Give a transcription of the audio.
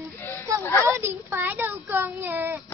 Không có điện thoại đâu con nha.